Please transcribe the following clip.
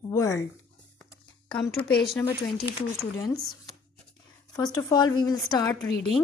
World. Come to page number 22, students. First of all, we will start reading.